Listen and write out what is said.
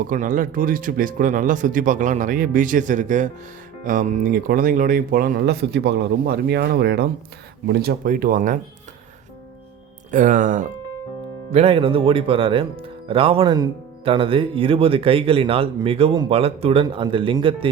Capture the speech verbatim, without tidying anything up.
பக்கம் நல்ல tourist place கூட நல்லா சுற்றி பார்க்கலாம். நிறைய பீச்சஸ் இருக்குது. நீங்கள் குழந்தைங்களோடையும் போகலாம், நல்லா சுற்றி பார்க்கலாம். ரொம்ப அருமையான ஒரு இடம். முடிஞ்சால் போயிட்டு வாங்க. விநாயகர் வந்து ஓடி போகிறாரு. ராவணன் தனது இருபது கைகளினால் மிகவும் பலத்துடன் அந்த லிங்கத்தை.